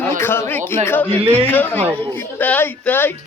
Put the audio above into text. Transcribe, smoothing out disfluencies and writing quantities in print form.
খাবে কি খাবে? দিলেই খাবো। তাই তাই।